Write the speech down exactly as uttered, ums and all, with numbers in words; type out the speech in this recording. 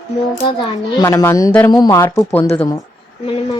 మోగగానే మనమందరము మార్పు పొందుదుము. మనం.